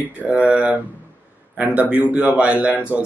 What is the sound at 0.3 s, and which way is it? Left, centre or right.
Speech, right.